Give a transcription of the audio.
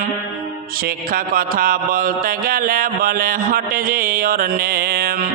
শিক্ষা কথা বলতে গেলে বলে, "What is your name?"